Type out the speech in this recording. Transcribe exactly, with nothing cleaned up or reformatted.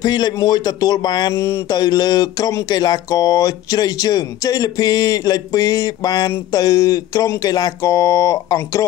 ភីលេខមួយទទួលបានទៅលើក្រុមកីឡាករជ្រៃជើង ជ័យលាភីលេខពីរបានទៅក្រុមកីឡាករអង្គរ។